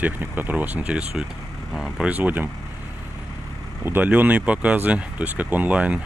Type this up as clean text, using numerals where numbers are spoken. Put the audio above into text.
Технику, которая вас интересует. Производим удаленные показы, то есть как онлайн.